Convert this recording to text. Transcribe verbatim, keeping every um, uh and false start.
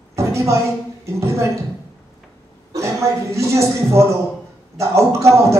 Twenty might implement and might religiously follow the outcome of the.